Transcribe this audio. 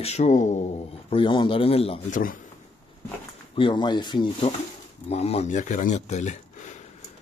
Adesso proviamo ad andare nell'altro. Qui ormai è finito. Mamma mia che ragnatele.